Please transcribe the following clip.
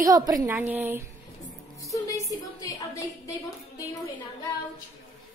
Ho prd na něj. Sundej si boty a dej nohy na gauč.